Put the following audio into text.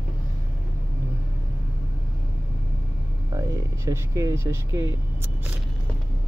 शशके शशके.